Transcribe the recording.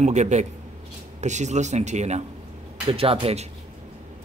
Will get big because she's listening to you now. Good job, Paige.